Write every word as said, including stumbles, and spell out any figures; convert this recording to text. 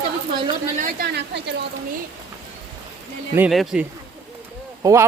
จะไปถอยรถมาเลยเจ้านะค่อยจะรอตรงนี้ นี่นะ FC เพราะว่า